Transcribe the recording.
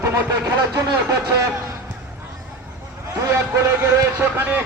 ইতিমধ্যে খেলার জন্য উঠেছে, 2-1 গোলে এগিয়ে রয়েছে ওখানে।